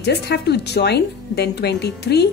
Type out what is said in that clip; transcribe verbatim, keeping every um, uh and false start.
Just have to join, then twenty-three.